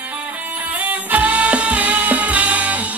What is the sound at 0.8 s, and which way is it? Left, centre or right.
Music, right.